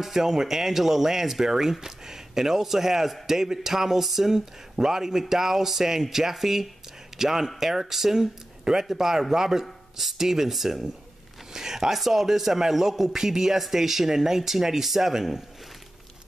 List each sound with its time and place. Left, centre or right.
0.0 s a man's voice: centre